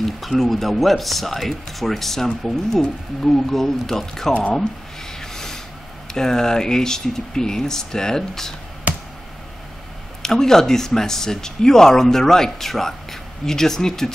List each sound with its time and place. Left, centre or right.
0.0 s speech: centre
4.3 s speech: left
5.2 s vehicle: centre
6.1 s speech: centre
10.2 s speech: centre